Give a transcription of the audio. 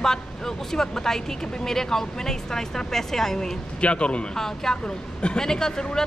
बात उसी वक्त बताई थी कि भाई मेरे अकाउंट में ना इस तरह इस तरह पैसे आए हुए हैं, क्या करूं मैं? हाँ क्या करूं। मैंने कहा ज़रूरत।